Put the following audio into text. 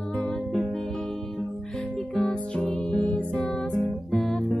Prevail, because Jesus never.